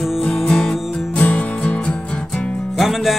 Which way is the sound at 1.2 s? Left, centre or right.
Left.